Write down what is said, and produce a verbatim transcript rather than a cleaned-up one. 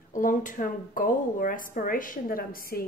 Long-term goal or aspiration that I'm seeing.